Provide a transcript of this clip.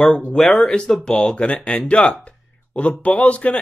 Where is the ball going to end up? Well, the ball's going to